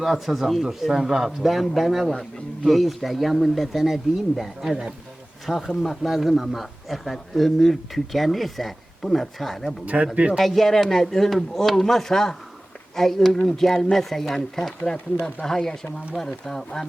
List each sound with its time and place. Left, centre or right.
0.0 s a man's voice: centre
9.8 s speech: right
10.3 s a man's voice: centre